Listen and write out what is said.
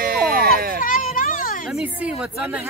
Try it on. Let me see what's on the hat.